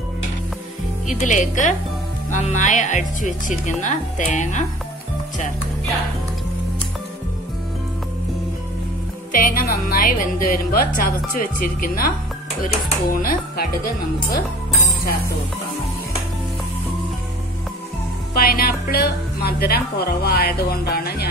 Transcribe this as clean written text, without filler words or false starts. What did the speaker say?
ഇതിലേക്ക് നന്നായി അടിച്ചു വെച്ചിരിക്കുന്ന തേങ്ങ ചേർക്കാം. തേങ്ങ നന്നായി വെന്ത് വരുമ്പോൾ ചതച്ചു വെച്ചിരിക്കുന്ന ഒരു സ്പൂണ് കടുക് നമുക്ക് ചേർത്ത് കൊടുക്കാം. പൈനാപ്പിള് മധുരം കുറവായതുകൊണ്ടാണ് ഞാൻ